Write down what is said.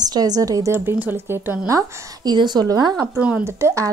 Moisturiser எது அப்படின்னு சொல்லி கேட்டோம்னா இது சொல்லுவேன். அப்புறம் வந்துட்டு.